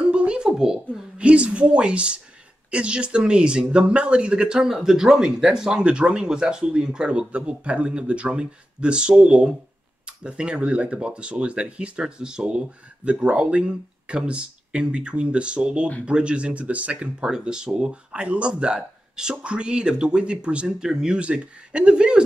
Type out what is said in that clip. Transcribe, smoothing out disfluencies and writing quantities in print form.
Unbelievable. His voice is just amazing. The melody, the guitar, the drumming. That song, the drumming was absolutely incredible. Double pedaling of the drumming. The solo, the thing I really liked about the solo is that he starts the solo, the growling comes in between the solo, bridges into the second part of the solo. I love that. So creative, the way they present their music. And the video is